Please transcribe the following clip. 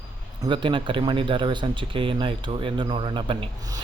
ಇವತ್ತಿನ ಕರಿಮಣಿ ಧಾರಾವಾಹಿ ಸಂಚಿಕೆ ಏನಾಯಿತು ಎಂದು ನೋಡೋಣ ಬನ್ನಿ.